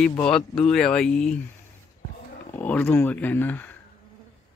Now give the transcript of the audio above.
बहुत दूर है भाई, और तुमको कहना।